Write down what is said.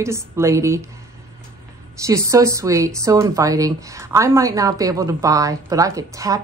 Sweetest lady. She's so sweet, so inviting. I might not be able to buy, but I could tap